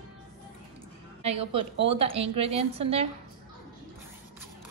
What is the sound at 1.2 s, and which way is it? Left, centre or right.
A woman's voice, centre.